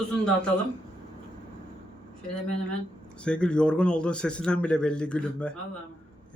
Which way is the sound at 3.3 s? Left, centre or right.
Centre.